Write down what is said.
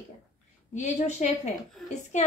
ये जो शेप है इसके।